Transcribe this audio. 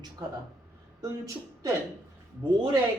응축하다. 응축된 모래.